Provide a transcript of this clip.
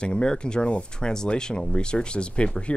American Journal of Translational Research. There's a paper here.